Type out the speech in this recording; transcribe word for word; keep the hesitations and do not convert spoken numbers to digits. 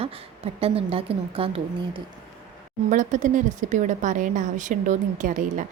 പെട്ടെന്ന് ഉണ്ടാക്കി നോക്കാൻ തോന്നിയത്. കുമ്പളപ്പത്തിന്റെ റെസിപ്പി ഇവിടെ പറയേണ്ട ആവശ്യമുണ്ടോ എന്ന് എനിക്കറിയില്ല.